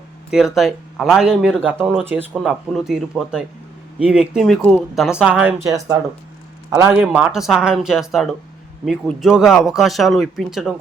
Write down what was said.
తీరుతాయి. అలాగే మీరు గతంలో చేసుకున్న అప్పులు తీరిపోతాయి. ఈ వ్యక్తి మీకు ధన సహాయం చేస్తాడు. అలాగే మాట సహాయం చేస్తాడు. మీకు ఉద్యోగ అవకాశాలు ఇప్పించడం.